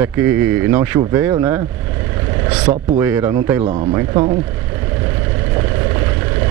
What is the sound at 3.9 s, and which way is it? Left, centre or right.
Speech, right.